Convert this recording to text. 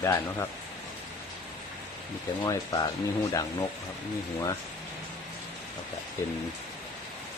ด้านเนาะครับ มีแต่ง่อยปากมีหูดังนกครับ มีหัว แล้วก็เป็น